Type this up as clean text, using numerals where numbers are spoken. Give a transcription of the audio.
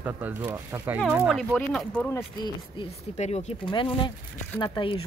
Αυτά τα ζώα, τα καημένα. Ναι, όλοι μπορούν στην περιοχή που μένουν να ταΐζουν.